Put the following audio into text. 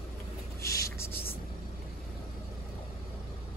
(no speech)